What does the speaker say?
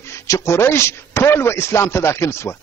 چې قریش ټول و اسلام ته داخل سوه.